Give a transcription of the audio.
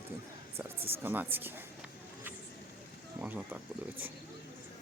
Церцис канадський. Можна так подивитися.